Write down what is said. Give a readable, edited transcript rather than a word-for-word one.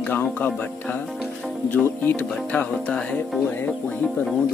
गांव का भट्ठा, जो ईंट भट्ठा होता है वो है, वहीं पर हूँ।